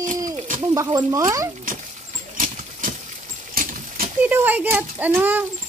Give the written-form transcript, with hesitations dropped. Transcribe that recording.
Bumbahon mo? Ti daw ay gat, ano?